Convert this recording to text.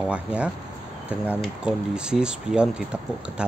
Bawahnya dengan kondisi spion ditekuk ke dalam.